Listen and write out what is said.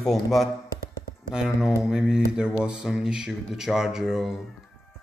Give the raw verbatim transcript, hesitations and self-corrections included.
Phone, but I don't know, maybe there was some issue with the charger or.